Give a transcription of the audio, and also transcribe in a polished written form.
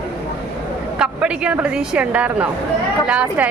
കപ്പടിക്കുന്ന പ്രതീക്ഷ ഉണ്ടായിരുന്നോ ലാസ്റ്റ്?